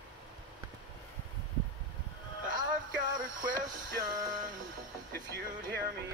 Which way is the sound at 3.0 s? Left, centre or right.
Right.